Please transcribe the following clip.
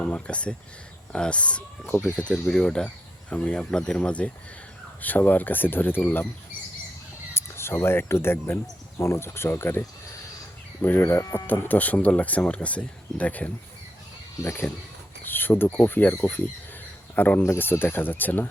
আমার কাছে। আজ কপি ক্ষেতের ভিডিওটা আমি আপনাদের মাঝে সবার কাছে ধরে তুললাম। সবাই একটু দেখবেন মনোযোগ সহকারে। ভিডিওটা অত্যন্ত সুন্দর লাগছে আমার কাছে। দেখেন দেখেন, শুধু কফি আর কফি, আর অন্য কিছু দেখা যাচ্ছে না।